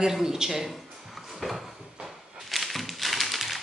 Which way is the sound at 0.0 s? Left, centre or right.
Centre.